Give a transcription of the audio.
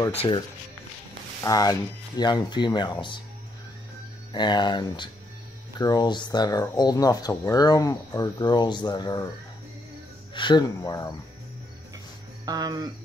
Shorts here on young females and girls that are old enough to wear them or girls that are shouldn't wear them.